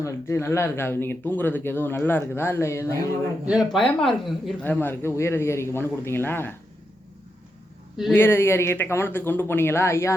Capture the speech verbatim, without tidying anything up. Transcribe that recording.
இது நல்லா இருக்கா? நீங்கள் தூங்குறதுக்கு எதுவும் நல்லா இருக்குதா இல்லை என்ன? இல்லை, பயமாக இருக்குங்க, இருக்கு. பயமாக இருக்குது. உயர் அதிகாரிக்கு மனு கொடுத்தீங்களா? உயர் அதிகாரி கிட்ட கவனத்துக்கு கொண்டு போனீங்களா ஐயா?